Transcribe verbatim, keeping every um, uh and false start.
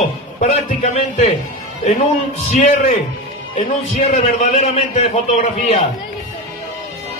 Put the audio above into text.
Prácticamente en un cierre, en un cierre verdaderamente de fotografía.